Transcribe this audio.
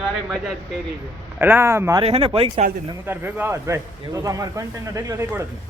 તારે મજા જ કરી છે. એટલે મારે હે ને પરીક્ષા હાલતી ને, હું તાર ભેગો આવત ભાઈ, તો અમારે કન્ટેન્ટ નો ઢગલો થઈ પડત ને.